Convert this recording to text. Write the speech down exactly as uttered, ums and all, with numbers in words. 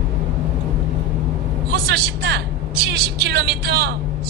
호솔 식당 칠십 킬로미터.